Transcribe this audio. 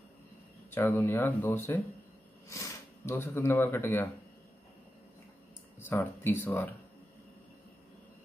4 दूनी 8, 2 से कितने बार कट गया 60, 30 बार।